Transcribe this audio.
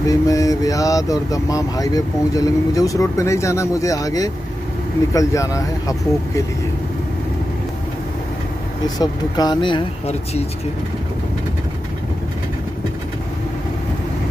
अभी मैं रियाद और दम्माम हाईवे पहुंच जाऊँगा। मुझे उस रोड पे नहीं जाना, मुझे आगे निकल जाना है हफूफ के लिए। ये सब दुकानें हैं हर चीज़ के।